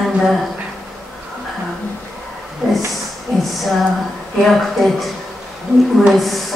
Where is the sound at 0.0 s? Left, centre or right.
Centre.